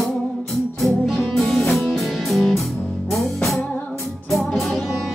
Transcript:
Want to tell you, and now the time.